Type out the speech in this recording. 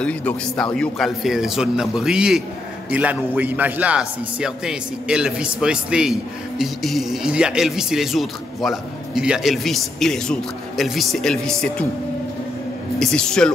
Donk star yo pral fè zòn nan briye. E la nou wè imaj la, c'est certain, c'est Elvis Presley. Il y a Elvis et les autres. Voilà. Il y a Elvis et les autres. Elvis, c'est Elvis, c'est tout. Et c'est seul.